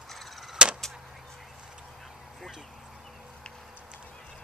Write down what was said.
4-2.